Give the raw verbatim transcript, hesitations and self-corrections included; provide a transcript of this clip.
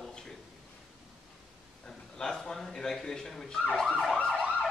Wall Street. And last one, evacuation, which goes too fast.